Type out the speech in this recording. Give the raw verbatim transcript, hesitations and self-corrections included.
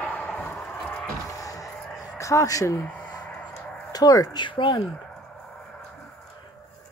Caution. Torch, run.